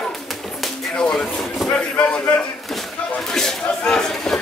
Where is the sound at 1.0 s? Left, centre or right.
Centre.